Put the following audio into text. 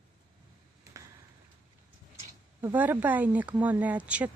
Вербейник монетчатий.